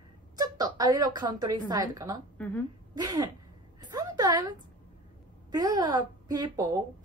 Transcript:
ちょっと a little countryside かな。で、sometimes there are people.